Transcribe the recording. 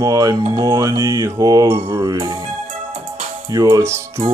My money hovering. Your.